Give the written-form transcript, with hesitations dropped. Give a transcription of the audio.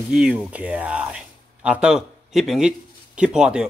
扭起来，啊倒，彼边去破著。